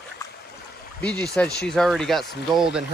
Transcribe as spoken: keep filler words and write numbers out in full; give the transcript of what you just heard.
B G said she's already got some gold in her.